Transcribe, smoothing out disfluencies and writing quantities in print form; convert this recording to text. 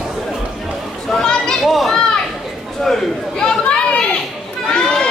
1, 2, 3.